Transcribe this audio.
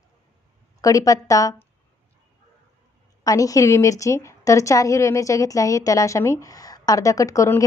कढीपत्ता आणि हिरवी मिरची. तर 4 हिरव्या मिरच्या घेतल्या आहेत, त्याला अशा मी अर्ध्या कट करून.